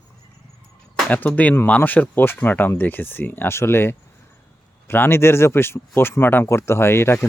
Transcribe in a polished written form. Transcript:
এতদিন মানুষের পোস্টমর্টম দেখেছি, আসলে প্রাণীদের যে পোস্টমর্টম করতে হয় এটা কিন্তু।